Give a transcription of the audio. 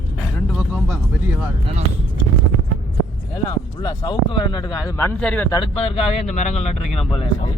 ரெண்டு பக்கம் பாருங்க பெரிய காடு. எல்லாம் ஃபுல்லாக சவுக்கு மரம் நட்டுருக்காங்க. அது மண் சரிவை தடுப்பதற்காகவே இந்த மரங்கள் நட்டுருக்கணும் போல இருக்கு.